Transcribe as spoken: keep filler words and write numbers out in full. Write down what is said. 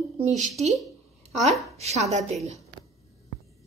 মিষ্টি আর সাদা তেল।